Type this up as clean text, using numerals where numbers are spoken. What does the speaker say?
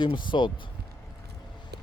700.